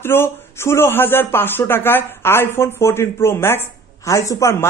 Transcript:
16,500 টাকায় iPhone 14 Pro Max high super.